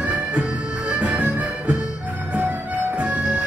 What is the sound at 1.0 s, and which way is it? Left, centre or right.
Music, centre.